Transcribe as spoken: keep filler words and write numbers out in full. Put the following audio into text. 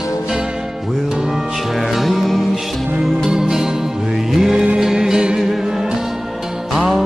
We'll cherish through the years. Our